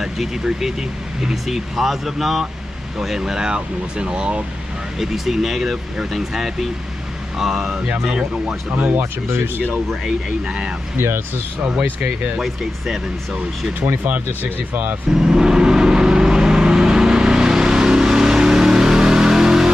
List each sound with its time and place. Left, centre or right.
0.0 s speech: centre
3.2 s speech: centre
4.9 s speech: centre
7.7 s speech: right
8.6 s speech: right
10.0 s speech: right
11.0 s speech: right
11.8 s speech: right
12.4 s speech: centre
14.7 s speech: right
15.0 s vehicle: centre